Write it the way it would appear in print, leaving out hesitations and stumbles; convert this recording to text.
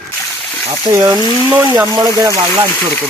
അപ്പൊ എന്നും നമ്മളിങ്ങനെ വെള്ളം അടിച്ചു കൊടുക്കും.